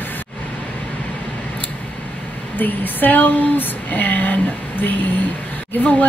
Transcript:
The sales and the giveaway.